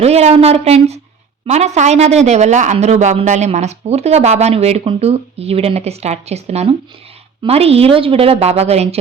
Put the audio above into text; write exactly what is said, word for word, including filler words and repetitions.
ఎలా ఉన్నారు ఫ్రెండ్స్? మన సాయినాథుని దయవల్ల అందరూ బాగుండాలని మనస్ఫూర్తిగా బాబాను వేడుకుంటూ ఈ వీడియోని అయితే స్టార్ట్ చేస్తున్నాను. మరి ఈ రోజు వీడియోలో బాబాగారు ఏం